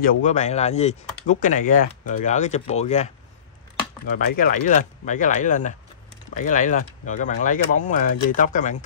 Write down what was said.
Vụ các bạn là cái gì? Rút cái này ra rồi gỡ cái chụp bụi ra, rồi bẩy cái lẫy lên, bẩy cái lẫy lên nè, bẩy cái lẫy lên, rồi các bạn lấy cái bóng dây tóc các bạn.